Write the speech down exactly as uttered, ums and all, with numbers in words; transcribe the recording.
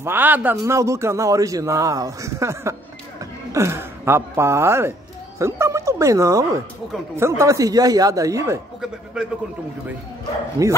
Vada não do canal original. Rapaz, velho, você não tá muito bem não, velho. Você não tava esses dias arriado aí, velho? Por que, por que eu não tô muito bem?